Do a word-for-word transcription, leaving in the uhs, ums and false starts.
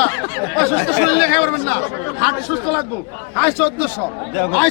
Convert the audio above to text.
অসুস্থ শরীর লেখা পারবেন না, হাট সুস্থ লাগবো। আয় চোদ্দশো, আয়।